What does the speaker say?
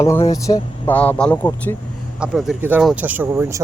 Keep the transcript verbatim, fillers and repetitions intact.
হয়েছে বা ভালো করছি, আপনাদেরকে জানানোর চেষ্টা করবো ইনশাআল্লাহ।